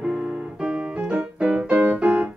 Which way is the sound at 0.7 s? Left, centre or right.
Right.